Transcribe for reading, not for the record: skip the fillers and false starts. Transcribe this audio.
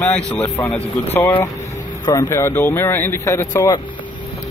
Mags, the left front has a good tyre, chrome power door mirror indicator type.